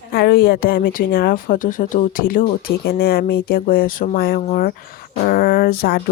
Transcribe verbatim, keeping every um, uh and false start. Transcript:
আৰু ইয়াতে আমি ধুনীয়াকৈ ফটো চটো উঠিলোঁ। উঠি কেনে আমি এতিয়া গৈ আছোঁ মায়ঙৰ যাদু।